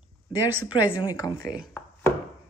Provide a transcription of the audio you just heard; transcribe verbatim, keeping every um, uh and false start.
They are surprisingly comfy.